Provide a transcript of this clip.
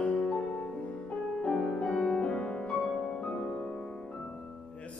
Es